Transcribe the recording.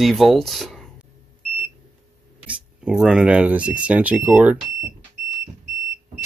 Volts. We'll run it out of this extension cord.